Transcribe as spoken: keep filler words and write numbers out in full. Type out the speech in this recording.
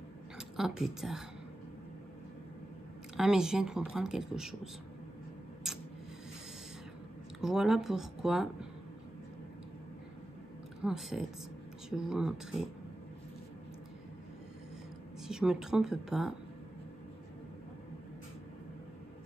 Oh putain. Ah, mais je viens de comprendre quelque chose. Voilà pourquoi, en fait, je vais vous montrer. Si je me trompe pas.